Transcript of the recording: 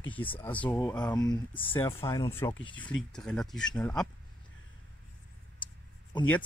Ist also sehr fein und flockig, die fliegt relativ schnell ab. Und jetzt